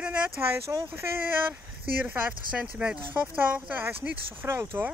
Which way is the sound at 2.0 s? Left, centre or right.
Centre.